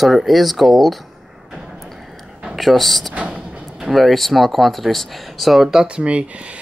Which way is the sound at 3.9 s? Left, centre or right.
Centre.